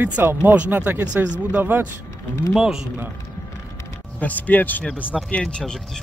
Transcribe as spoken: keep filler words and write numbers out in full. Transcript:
I co, można takie coś zbudować? Można. Bezpiecznie, bez napięcia, że ktoś